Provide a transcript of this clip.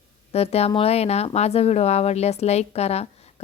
तर त्यामुळे आहे ना, माझा व्हिडिओ आवडल्यास लाईक करा.